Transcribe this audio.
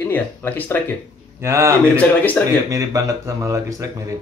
Ini ya, Lucky Strike ya? Ya, Iya, mirip Lucky Strike ya? Mirip banget sama Lucky Strike, mirip.